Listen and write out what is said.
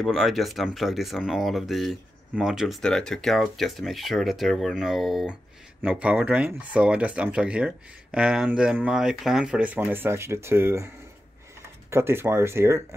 I just unplugged this on all of the modules that I took out just to make sure that there were no power drain. So I just unplug here, and my plan for this one is actually to cut these wires here.